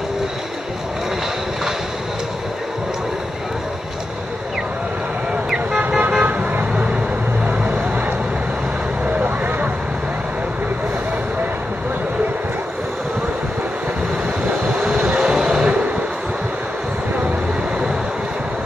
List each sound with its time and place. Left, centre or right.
5.8 s car: right
6.7 s vehicle: right
9.0 s vehicle: right
14.8 s vehicle: centre